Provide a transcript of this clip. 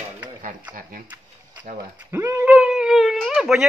ขาดหยัง แล้วว่า บ่ใหญ่